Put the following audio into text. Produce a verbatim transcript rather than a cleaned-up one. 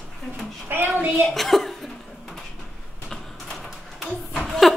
Found it.